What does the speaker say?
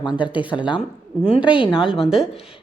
மந்திரத்தை சொல்லலாம். இன்றைய நாள் வந்து